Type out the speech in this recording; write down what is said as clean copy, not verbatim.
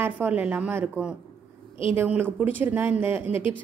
Hair fall இல்லாமல் இருக்கும். இது உங்களுக்கு பிடிச்சிருந்தா இந்த டிப்ஸ்.